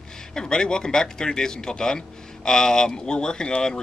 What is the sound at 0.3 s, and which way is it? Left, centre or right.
Speech, centre.